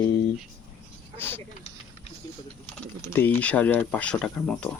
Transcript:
23,500 টাকার মতো।